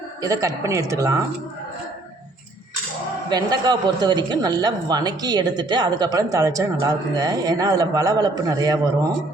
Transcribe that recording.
இதை கட் பண்ணி எடுத்துக்கலாம். வெண்டைக்காவை பொறுத்த வரைக்கும் நல்லா வணக்கி எடுத்துகிட்டு அதுக்கப்புறம் தாளிச்சா நல்லாயிருக்குங்க. ஏன்னா அதில் வளவளப்பு நிறையா வரும்.